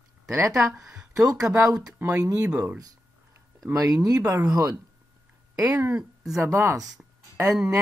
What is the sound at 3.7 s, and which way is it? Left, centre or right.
Speech, right.